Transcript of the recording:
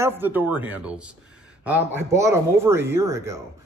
Have the door handles. I bought them over a year ago.